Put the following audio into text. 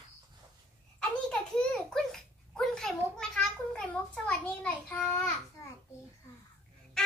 อันนี้ก็คือคุณไข่มุกนะคะ คุณไข่มุกสวัสดีหน่อยค่ะ สวัสดีค่ะ